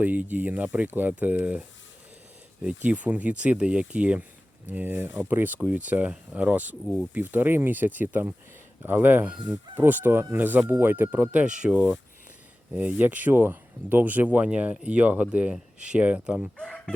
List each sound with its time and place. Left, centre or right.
0.0 s speech: right
2.6 s speech: right
9.2 s speech: right
9.7 s speech: right
11.1 s speech: right
13.3 s speech: right